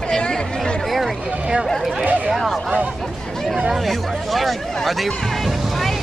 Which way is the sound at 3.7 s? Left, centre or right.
Centre.